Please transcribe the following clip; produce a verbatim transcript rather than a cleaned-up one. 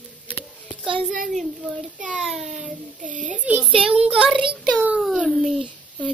Cosas importantes. Hice un gorrito.